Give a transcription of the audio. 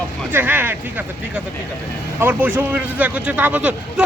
বলছে হ্যাঁ হ্যাঁ ঠিক আছে ঠিক আছে ঠিক আছে। আবার বৈষম্য বিরোধিতা করছে, তা আবার।